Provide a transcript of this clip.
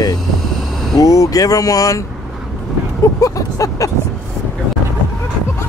Ooh, give him one.